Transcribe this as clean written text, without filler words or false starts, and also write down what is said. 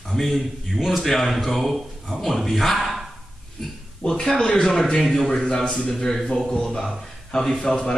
I mean, you want to stay out in the cold. I want to be hot. Well, Cavaliers owner Dan Gilbert has obviously been very vocal about how he felt about